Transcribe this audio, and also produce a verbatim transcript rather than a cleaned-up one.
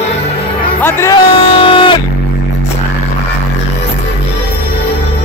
Adrian!